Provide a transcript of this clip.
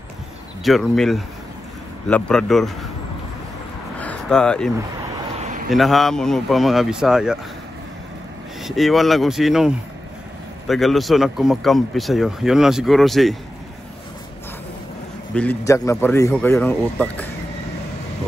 Jormil Labrador. Taim. Hinahamon mo pa mga Bisaya. Iwan lang kung sinong taga Luzon ako makampi sa'yo. Yun lang siguro si Bilidjak na pareho kayo ng utak.